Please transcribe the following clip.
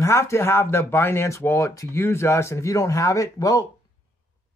You have to have the Binance wallet to use us, and if you don't have it, well,